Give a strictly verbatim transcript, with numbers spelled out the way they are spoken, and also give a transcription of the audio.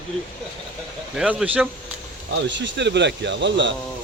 Ne yazmışım? Abi şişleri bırak ya valla.